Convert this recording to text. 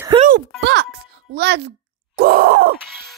$2! Let's go!